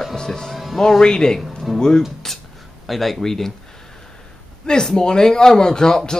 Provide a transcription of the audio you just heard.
What's this? More reading. Woot. I like reading. This morning I woke up to